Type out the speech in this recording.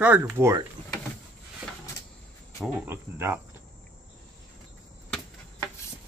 Charger for it. Oh, look at that.